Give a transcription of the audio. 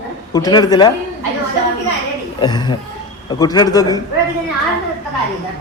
കുട്ടീനെ എടുത്തില്ല? കുട്ടീനെ എടുത്ത് നോക്ക്.